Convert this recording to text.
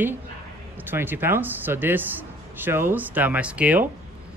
It's 22 pounds. So this shows that my scale.